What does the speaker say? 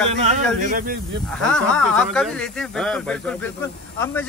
जल्दी। हाँ हाँ, आपका भी लेते हैं, बिल्कुल बिल्कुल बिल्कुल। अब मैं।